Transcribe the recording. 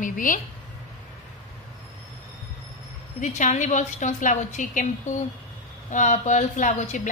ఇది Chandy ball stones లాగా వచ్చి కెంపు పర్ల్స్ లాగా వచ్చి.